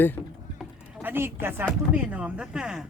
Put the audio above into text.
อันนี้กระสังคุณแม่หนอมนะคะ